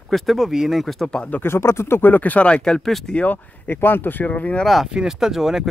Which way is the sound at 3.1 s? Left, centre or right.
Left.